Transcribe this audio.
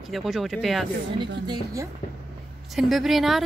De koca koca beyaz. Seninki değil ya. Senin böbreğin ağrı.